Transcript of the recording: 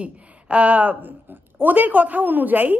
ওদের কথা অনুযায়ী।